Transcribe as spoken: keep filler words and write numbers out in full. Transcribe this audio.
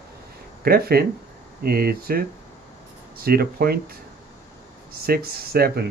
Graphene is zero point six seven.